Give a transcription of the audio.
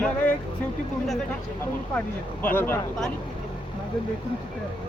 मला एक शेवटी बोलू नका, मी पाणी येतो. माझं लेकरू तिथे आहे.